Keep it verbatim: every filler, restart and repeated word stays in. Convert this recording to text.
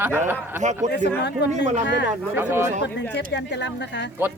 เดี๋ยวถ้ากดหนึ่งพรุ่งนี้มาลำแน่นอน เชฟสมอนกดหนึ่งเชฟยันจะลำนะคะ กด